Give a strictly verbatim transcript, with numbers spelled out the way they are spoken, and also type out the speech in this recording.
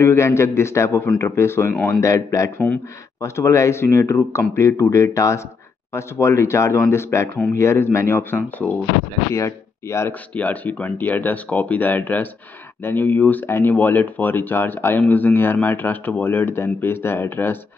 You can check this type of interface showing on that platform. First of all guys, you need to complete today task. First of all, recharge on this platform. Here is many options, so select here T R X T R C twenty address, copy the address, then you use any wallet for recharge. I am using here my Trust Wallet, then paste the address.